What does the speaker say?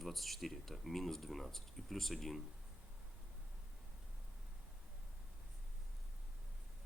24 это минус 12 и плюс 1.